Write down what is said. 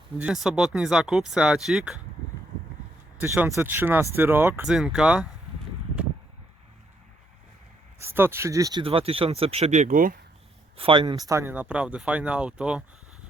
Dziś sobotni zakup, Seacik. 2013 rok, Zynka. 132 tysiące przebiegu. W fajnym stanie, naprawdę fajne auto.